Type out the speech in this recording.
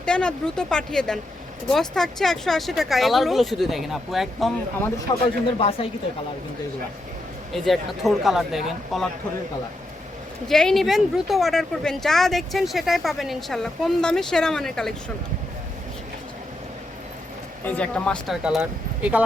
দেন আর দ্রুত পাঠিয়ে দেন। গজ থাকছে 180 টাকা। এগুলো কালারগুলো শুধু দেখেন আপু, একদম আমাদের সকাল সুন্দর বাছাই কিন্তু কালার কিন্তু এগুলা। এই যে একটা থোর কালার দেখেন, কলার থোরের কালার। যেই নেবেন দ্রুত অর্ডার করবেন, যা দেখছেন সেটাই পাবেন ইনশাল্লাহ। কম দামে সেরা মানের কালেকশন। এই যে একটা মাস্টার কালার, এই কালার।